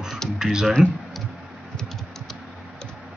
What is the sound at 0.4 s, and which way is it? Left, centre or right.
Speech, centre.